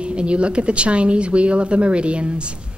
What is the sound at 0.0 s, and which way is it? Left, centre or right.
A woman's voice, right.